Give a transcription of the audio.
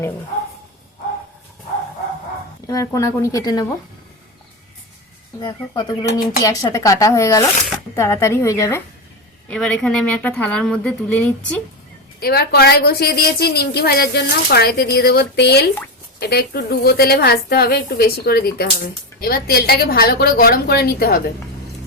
নেব। এবার কোনাকুনি কেটে নেব। দেখো কতগুলো নিমকি একসাথে কাটা হয়ে গেল, তাড়াতাড়ি হয়ে যাবে। এবার এখানে আমি একটা থালার মধ্যে তুলে নিচ্ছি। এবার কড়াই বসিয়ে দিয়েছি নিমকি ভাজার জন্য। কড়াইতে দিয়ে দেবো তেল। এটা একটু ডুবো তেলে ভাজতে হবে, একটু বেশি করে দিতে হবে। এবার তেলটাকে ভালো করে গরম করে নিতে হবে।